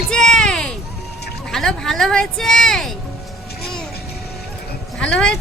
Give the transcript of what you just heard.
ভালো ভালো হয়েছে, ভালো হয়েছে।